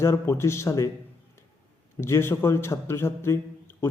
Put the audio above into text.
2025 সালে যে সকল ছাত্রছাত্রী।